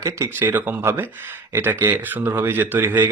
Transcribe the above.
ঠিক সেই রকম ভাবে এটাকে সুন্দরভাবে যে তৈরি হয়ে।